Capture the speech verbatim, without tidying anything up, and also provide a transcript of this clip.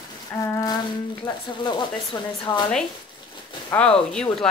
And let's have a look what this one is, Harley. Oh, you would like.